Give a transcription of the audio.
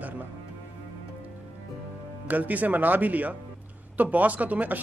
धरना। गलती से मना भी लिया तो बॉस का तुम्हें।